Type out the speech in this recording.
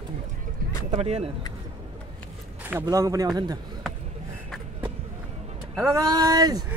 यतापट्टि हेर्न, यहाँ ब्लगमा पनि आउँछ नि त। Hello guys.